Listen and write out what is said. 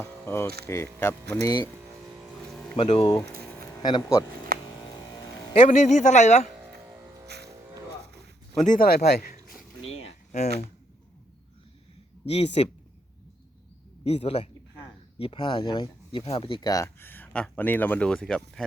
โอเคครับ วันนี้มาดูให้น้ำกรด เอ๊ะวันนี้ที่เท่าไหร่วะ วันที่เท่าไหร่ไผ่ วันนี้อ่ะ เออ20 20เท่าไหร่ 25 25ใช่ไหม25พฤศจิกาอ่ะวันนี้เรามาดูสิครับให้